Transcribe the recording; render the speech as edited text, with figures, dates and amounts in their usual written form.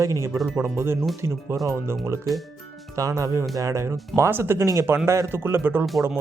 நீங்கள் பெட்ரோல் போடும்போது 130 ரூபா வந்து உங்களுக்கு தானாகவே வந்து ஆட் ஆயிரும். மாதத்துக்கு நீங்கள் 12,000க்குள்ளே பெட்ரோல் போடும்போது.